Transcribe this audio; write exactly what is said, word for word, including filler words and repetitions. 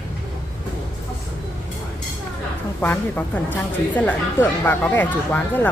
Trong quán thì có phần trang trí rất là ấn tượng và có vẻ chủ quán rất là.